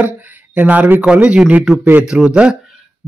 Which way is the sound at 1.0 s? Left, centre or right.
Centre.